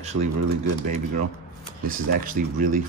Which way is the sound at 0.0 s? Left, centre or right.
Centre.